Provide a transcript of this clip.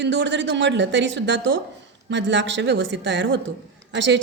बिंदूवर जरी तो मढलं तरीसुद्धा तो मधला अक्ष व्यवस्थित तयार होतो. असे.